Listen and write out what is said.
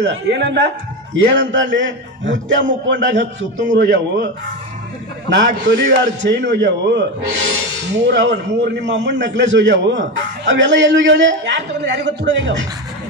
ಏನಂದ? ಏನಂತ ಅಲ್ಲಿ ಮುತ್ಯ ಮುಕ್ಕೊಂಡಾಗ 10 ಸುತ್ತುಂಗ್ರು ಹೋಗ್ಯಾವು, 4 ತೊಲಿ 2 ಚೈನ್ ಹೋಗ್ಯಾವು, 3 ನಿಮ್ಮ ಅಮ್ಮನ ನಕ್ಲೆಸ್ ಹೋಗ್ಯಾವು. ಅವೆಲ್ಲ ಎಲ್ಲಿ ಹೋಗ್ಯಾವಲೆ? ಯಾರು ತಗೊಂಡ್ರೆ ಯಾರಿಗೂ ಗೊತ್ತು ಬಿಡೋದು.